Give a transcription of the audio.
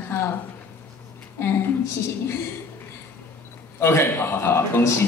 好，谢谢你。 OK，好好好，恭喜。